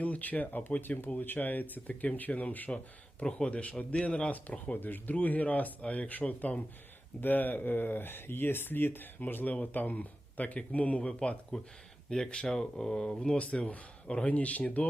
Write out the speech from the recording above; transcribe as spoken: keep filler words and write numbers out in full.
Мілче, а потім виходить таким чином, що проходиш один раз, проходиш другий раз, а якщо там, де е, є слід, можливо, там, так як в моєму випадку, як ще е, вносив органічні добрива,